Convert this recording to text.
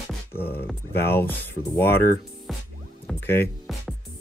the valves for the water. Okay.